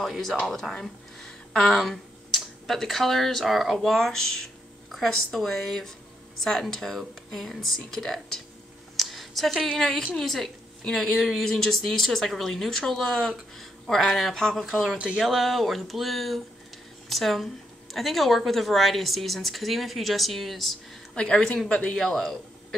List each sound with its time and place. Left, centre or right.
0.0 s speech: centre
0.7 s speech: centre
8.9 s a sound: centre
9.7 s speech: centre
21.1 s speech: centre
21.9 s speech: centre